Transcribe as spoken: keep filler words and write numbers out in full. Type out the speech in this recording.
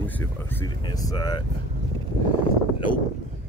Let me see if I can see the inside. Nope.